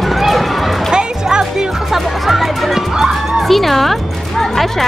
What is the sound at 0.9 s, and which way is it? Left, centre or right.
Music, centre.